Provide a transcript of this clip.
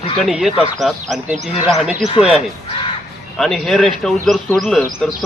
ठिकाणी येत असतात आणि त्यांची ही राहण्याची सोय आहे. आणि हे रेस्ट हाऊस जर सोडलं तर.